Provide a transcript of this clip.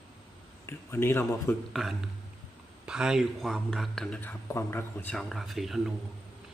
วันนี้เรามาฝึกอ่าน ไพ่ความรักกันนะครับ ความรักของชาวราศีธนู